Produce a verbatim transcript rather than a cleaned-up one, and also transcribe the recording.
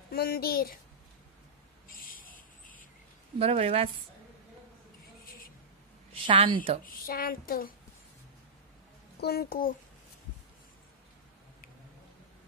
मंदिर. बरोबर आहे, वाच. शांत. शांत. कुंकू.